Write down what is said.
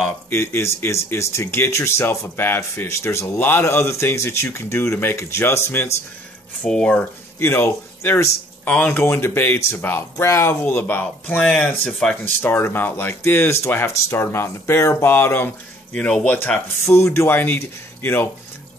Is to get yourself a bad fish. There's a lot of other things that you can do to make adjustments for, you know, there's ongoing debates about gravel, about plants. If I can start them out like this, do I have to start them out in the bare bottom? You know, what type of food do I need? You know,